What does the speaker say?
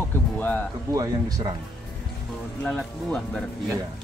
Ke buah. Ke buah yang diserang. Oh, lalat buah berarti ya? Iya.